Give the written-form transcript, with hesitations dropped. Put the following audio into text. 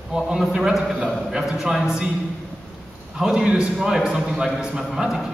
On the theoretical level, we have to try and see how do you describe something like this mathematically?